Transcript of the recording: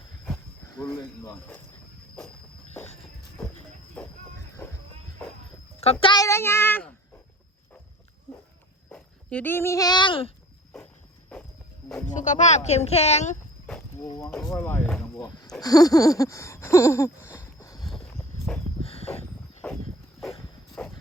บ่เล่นบ่ ขอบใจเลยงา อยู่ดีมีแฮง สุขภาพเข้มแข็ง บ่วังว่าไหลนะบ่